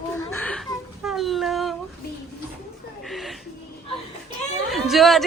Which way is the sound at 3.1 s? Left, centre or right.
Centre.